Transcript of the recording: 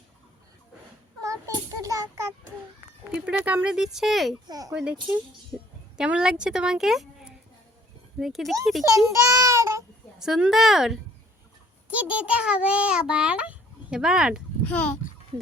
পিঁপড়া কামড়ে দিচ্ছে। কই দেখি কেমন লাগছে তোমাকে, দেখি দেখি দেখি। সুন্দর। কি দিতে হবে আবার? এবার? হ্যাঁ।